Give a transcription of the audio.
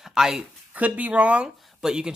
I could be wrong, but you can